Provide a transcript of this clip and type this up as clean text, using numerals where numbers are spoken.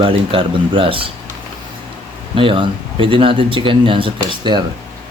Baling carbon brush. Ngayon, pwede natin checkan yan sa tester.